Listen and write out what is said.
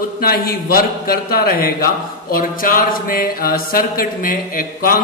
उतना ही वर्क करता रहेगा और चार्ज में सर्किट में एक।